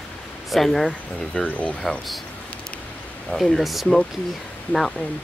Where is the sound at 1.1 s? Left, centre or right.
Left.